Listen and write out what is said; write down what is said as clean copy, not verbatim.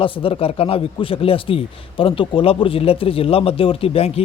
सदर कारखाना विकू शकले असती, परंतु कोल्हापूर जिल्ह्यातील जिल्हा मध्यवर्ती बँक ही.